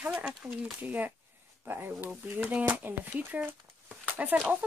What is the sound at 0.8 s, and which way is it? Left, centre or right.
Speech, right.